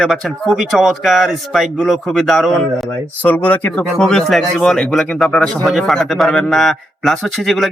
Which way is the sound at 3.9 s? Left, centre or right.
Centre.